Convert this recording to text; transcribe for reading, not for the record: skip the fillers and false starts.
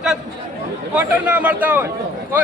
Quarter ના મળતા હોય.